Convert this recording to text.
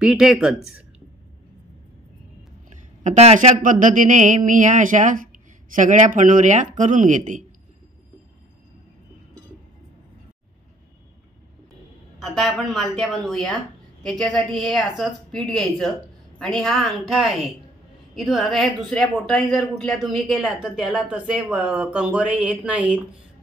पीठ एकच. आता अशाच पद्धतीने मी ह्या अशा सगळ्या फणोऱ्या करून घेते. आता आपण मालत्या बनवूया. त्याच्यासाठी हे असंच पीठ घ्यायचं आणि हा अंगठा आहे इथून. आता ह्या दुसऱ्या बोटाने जर कुठल्या तुम्ही केला तर त्याला तसे कंगोरे येत नाहीत.